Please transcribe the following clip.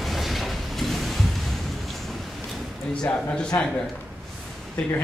And he's out. Now just hang there. Take your